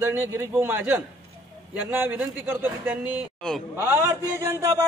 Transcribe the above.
आदरणीय गिरीशभाऊ महाजन यांना विनंती करतो की त्यांनी भारतीय जनता.